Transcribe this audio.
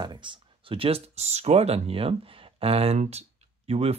Settings. So just scroll down here and you will